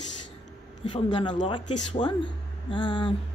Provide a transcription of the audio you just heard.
If I'm going to like this one.